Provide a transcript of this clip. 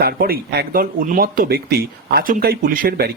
তারপরেই একদল উন্মত্ত ব্যক্তি আচমকাই পুলিশের।